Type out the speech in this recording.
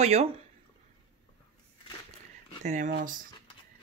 Pollo. Tenemos.